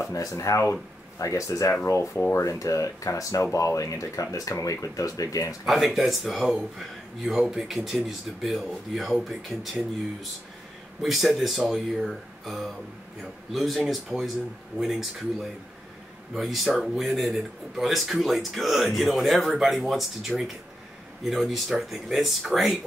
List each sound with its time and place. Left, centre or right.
0.0 s speech: left
5.7 s speech: centre
11.0 s speech: centre